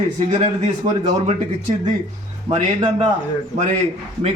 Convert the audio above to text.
సింగరేణి తీసుకొని గవర్నమెంట్కి ఇచ్చింది. మరి ఏంటన్నా మరి మీ.